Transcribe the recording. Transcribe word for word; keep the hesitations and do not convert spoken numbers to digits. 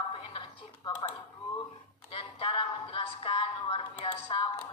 Energik Bapak Ibu dan cara menjelaskan luar biasa.